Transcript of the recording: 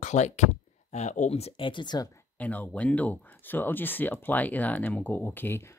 Click opens editor in a window. So I'll just say apply to that and then we'll go OK.